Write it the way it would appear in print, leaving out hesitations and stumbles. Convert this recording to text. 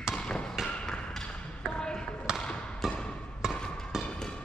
Sorry.